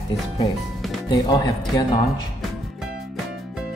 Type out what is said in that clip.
Displays. They all have tear notch.